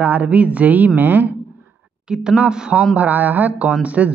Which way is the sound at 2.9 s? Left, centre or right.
Right.